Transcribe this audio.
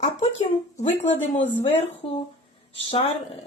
А потім викладемо зверху шар.